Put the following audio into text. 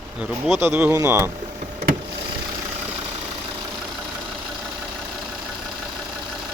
Робота двигуна.